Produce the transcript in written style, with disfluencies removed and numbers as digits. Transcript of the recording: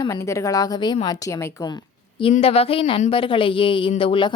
மனிதர்களாகவே மாற்றியமைக்கும். இந்த வகை நண்பர்களையே இந்த உலகம்.